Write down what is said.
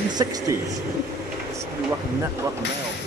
60s. There's somebody working rail.